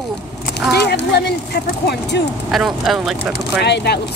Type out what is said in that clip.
They have lemon peppercorn too. I don't like peppercorn. That looks.